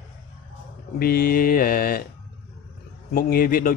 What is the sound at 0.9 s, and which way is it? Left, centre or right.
A man's voice, left.